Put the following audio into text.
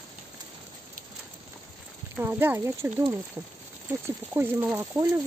А, да, я что думаю-то? Ну, типа, козье молоко люблю.